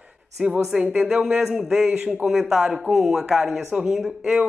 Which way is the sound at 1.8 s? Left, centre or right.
Right.